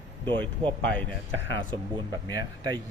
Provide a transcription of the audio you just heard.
โดยทั่วไปเนี่ยจะหาสมบูรณ์แบบนี้ได้